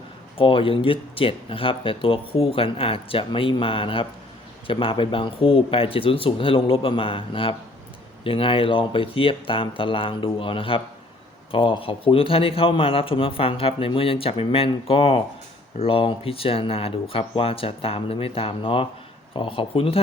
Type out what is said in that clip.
ก็ยังยึด 7 นะครับ แต่ตัวคู่กันอาจจะไม่มานะครับ จะมาเป็นบางคู่ 8700 ถ้าลงลบมานะครับ ยังไงลองไปเทียบตามตารางดูเอานะครับ ก็ขอบคุณทุกท่านที่เข้ามารับชมรับฟังครับ ในเมื่อยังจับไม่แม่นก็ลองพิจารณาดูครับว่าจะตามหรือไม่ตามเนาะก็ขอบคุณทุกท่าน